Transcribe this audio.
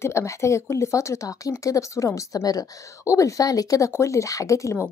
بتبقى محتاجة كل فترة تعقيم كده بصورة مستمرة. وبالفعل كده كل الحاجات اللي موجودة.